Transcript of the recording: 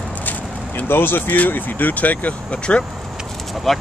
And those of you, if you do take a trip, I'd like